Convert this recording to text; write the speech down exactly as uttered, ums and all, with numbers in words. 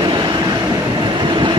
(no speech)